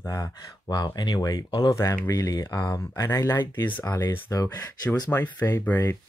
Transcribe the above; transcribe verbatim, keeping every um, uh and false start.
That. Wow. Anyway, all of them really. Um, and I like this Alice though. She was my favorite.